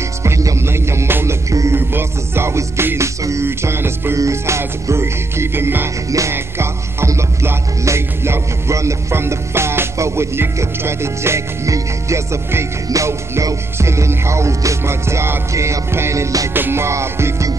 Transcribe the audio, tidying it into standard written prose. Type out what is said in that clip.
Spring them, lay them on the curb. Busters always getting served, trying to splurge, high as a bird. Keeping my nine cop on the block, lay low. Running from the 5-4 with nigga try to jack me. That's a big no, no. Chillin' hoes, that's my job. Campaigning like a mob. If you